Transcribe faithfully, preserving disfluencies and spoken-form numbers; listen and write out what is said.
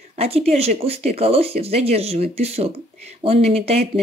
А теперь же кусты колосьев задерживают песок. Он наметает на